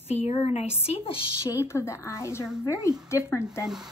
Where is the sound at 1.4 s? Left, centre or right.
Centre.